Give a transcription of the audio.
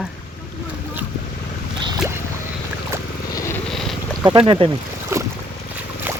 पकड नाही मी.